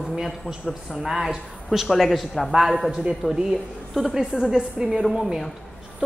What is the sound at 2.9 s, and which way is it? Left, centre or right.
Speech, centre.